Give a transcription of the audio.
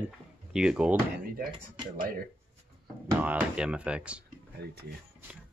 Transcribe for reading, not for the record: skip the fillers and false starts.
You get gold? Envy decks? They're lighter. No, I like the MFX. I do too.